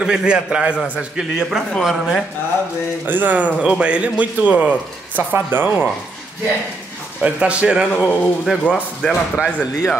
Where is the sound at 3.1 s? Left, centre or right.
Right.